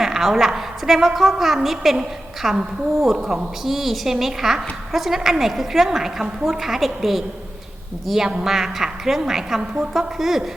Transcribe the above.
เอาล่ะ แสดงว่าข้อความนี้เป็นคำพูดของพี่ใช่ไหมคะ เพราะฉะนั้นอันไหนคือเครื่องหมายคำพูดคะเด็กๆ เยี่ยมมากค่ะ เครื่องหมายคำพูดก็คือ